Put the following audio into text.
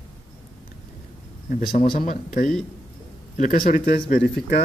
Empezamos a ahí. Lo que hace ahorita es verificar.